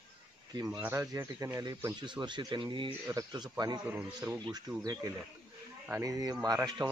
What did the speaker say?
की महाराज या ठिकाणी आले, 25 वर्षे त्यांनी रक्ताचं पाणी करून सर्व गोष्टी उभ्या केल्यात आणि महाराष्ट्रामध्ये.